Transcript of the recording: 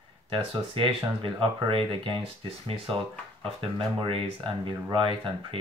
The associations will operate against dismissal of the memories and will write and